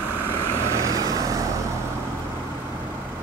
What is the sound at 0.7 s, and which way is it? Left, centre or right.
Vehicle, right.